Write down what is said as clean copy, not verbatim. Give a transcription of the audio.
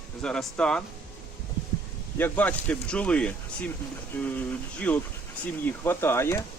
Зараз стан. Як бачите, бджілок в сім'ї хватає.